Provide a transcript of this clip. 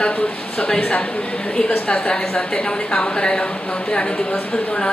तो सकाळी 7 एकच तास राहायचा, त्याच्यामध्ये कामं करायला होत नव्हते आणि दिवसभर.